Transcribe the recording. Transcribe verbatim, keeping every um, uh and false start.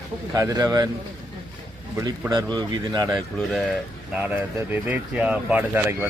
கதிரவன் விழிப்புணர்வு வீதி நாடக குழுர நாடகத்தை எதேச்சியா பாடசாலைக்கு.